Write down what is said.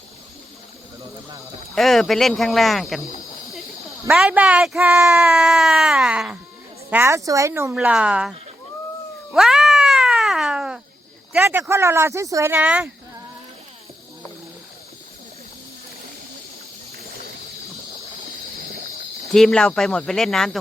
เออ ไปเล่นข้างล่างกัน บายบายค่ะ สาวสวยหนุ่มหล่อ ว้าว เจอแต่คนหล่อๆ สวยๆ นะ ทีมเราไปหมด ไปเล่นน้ำตรง